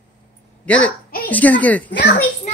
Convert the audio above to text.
Get it. He's gonna get it. No, he's not.